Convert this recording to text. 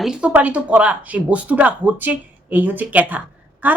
লালিত পালিত করা সেই বস্তুটা হচ্ছে এই হচ্ছে ক্যাথা। কার?